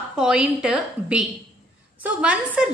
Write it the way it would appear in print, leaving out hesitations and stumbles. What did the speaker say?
point B. So once